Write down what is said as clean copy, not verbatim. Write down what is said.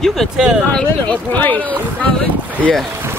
You can tell. It's already a parade. Yeah.